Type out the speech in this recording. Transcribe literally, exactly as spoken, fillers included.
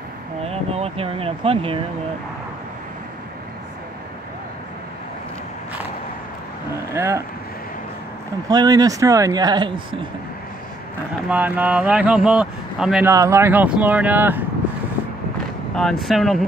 Well, I don't know what they were gonna put here, but uh, yeah, completely destroyed, guys. I'm on uh, Largo, I'm in uh, Largo, Florida, on Seminole.